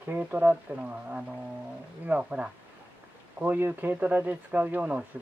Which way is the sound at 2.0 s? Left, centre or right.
Centre.